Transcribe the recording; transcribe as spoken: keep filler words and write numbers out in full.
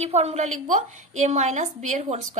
কি ফর্মুলা লিখবো? এ minus B এর হোল স্কোয়ার।